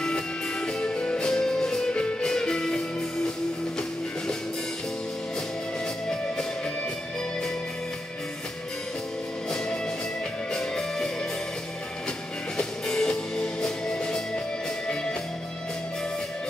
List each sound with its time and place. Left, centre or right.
0.0 s music: centre
6.0 s music: centre
10.5 s music: centre
12.5 s music: centre